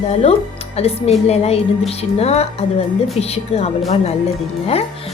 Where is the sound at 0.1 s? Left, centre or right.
Left.